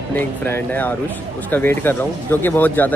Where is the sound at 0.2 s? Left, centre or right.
Centre.